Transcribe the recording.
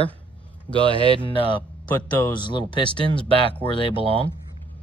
Go ahead and put those little pistons back where they belong.